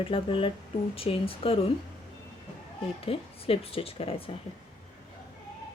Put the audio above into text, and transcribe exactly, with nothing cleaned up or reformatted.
आपल्याला to chains करून इथे स्लिप स्टिच करायचं आहे.